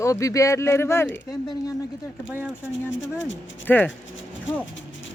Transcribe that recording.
O biberleri var ya. Pembenin yanına gider ki bayağı senin yanında var ya. Te. Çok.